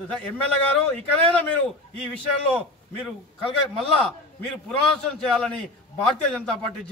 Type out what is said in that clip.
MLA గారు ఇకనైనా మీరు ఈ విషయంలో మీరు మళ్ళా మీరు పునరాలోచన చేయాలని భారతీయ జనతా పార్టీ.